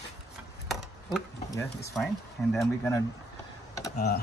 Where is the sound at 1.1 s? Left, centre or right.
Centre.